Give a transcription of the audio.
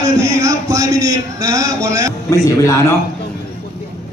นาทีครับ 5 minutes นะฮะหมดแล้ว ไม่เสียเวลาเนาะ